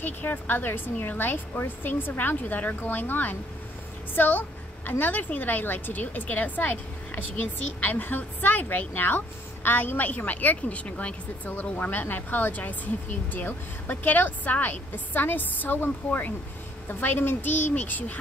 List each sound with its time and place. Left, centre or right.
0.0 s a woman's voice: left